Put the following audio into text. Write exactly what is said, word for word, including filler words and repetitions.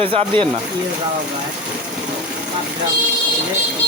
আর দিয়েন না। ইয়ে যাওয়া যায়, পাটগ্রাম গেলে।